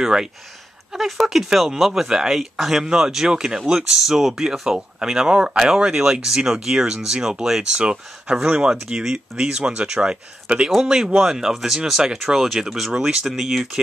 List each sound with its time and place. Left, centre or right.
0.0 s speech: centre
4.0 s speech: centre